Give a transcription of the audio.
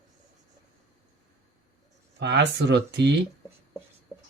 5 রতি।